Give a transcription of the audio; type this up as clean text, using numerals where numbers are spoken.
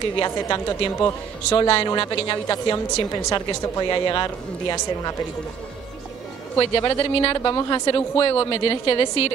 Escribí hace tanto tiempo sola en una pequeña habitación sin pensar que esto podía llegar un día a ser una película. Pues ya para terminar vamos a hacer un juego, me tienes que decir.